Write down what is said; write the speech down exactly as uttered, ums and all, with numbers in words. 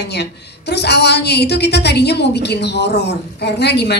Terus awalnya itu kita tadinya mau bikin horor, karena gimana?